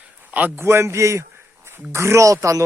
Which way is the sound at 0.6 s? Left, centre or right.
Right.